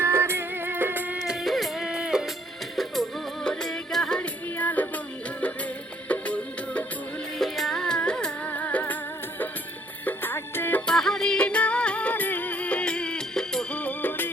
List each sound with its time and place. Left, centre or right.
0.0 s music: right
1.3 s music: centre
4.2 s music: left
6.1 s music: centre
7.3 s music: centre
10.1 s music: left
10.8 s music: centre; by 14.3 s left